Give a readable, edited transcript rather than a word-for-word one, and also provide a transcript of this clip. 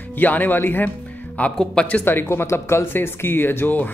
ये आने वाली है आपको 25 तारीख को, मतलब कल से इसकी जो